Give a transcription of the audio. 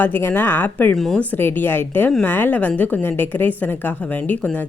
பார்த்திங்கன்னா apple mousse ready ஆகிட்டு மேலே வந்து கொஞ்சம் டெக்கரேஷனுக்காக வேண்டி கொஞ்சம்